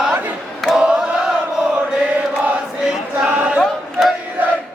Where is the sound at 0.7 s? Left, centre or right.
Centre.